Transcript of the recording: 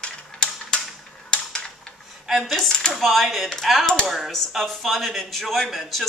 And this provided hours of fun and enjoyment.